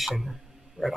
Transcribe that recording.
Red.